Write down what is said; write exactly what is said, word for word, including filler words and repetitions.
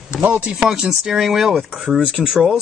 Multifunction steering wheel with cruise control.